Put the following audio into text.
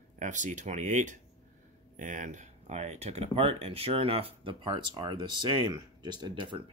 FC28, and I took it apart, and sure enough, the parts are the same, just a different